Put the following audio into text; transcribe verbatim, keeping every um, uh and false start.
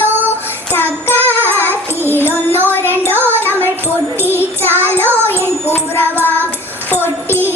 തക്കത്തിലൊന്നോ രണ്ടോ നമ്മൾ പൊട്ടിച്ചാലോ എൻ കുറവ പൊട്ടി.